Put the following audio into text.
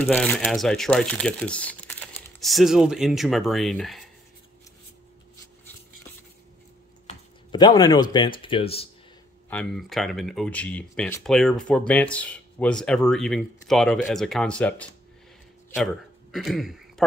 Them as I try to get this sizzled into my brain. But that one I know is Bant because I'm kind of an OG Bant player before Bant was ever even thought of as a concept ever.